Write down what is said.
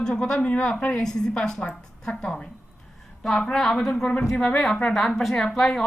যোগ্যতা মিনিমাম আপনার HSC pass থাকতে হবে। তো আপনারা আবেদন করবেন কিভাবে? আপনার ডান পাশে অ্যাপ্লাই।